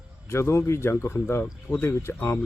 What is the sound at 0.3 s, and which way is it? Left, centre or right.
Speech, left.